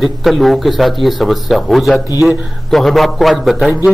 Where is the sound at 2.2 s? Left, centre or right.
Centre.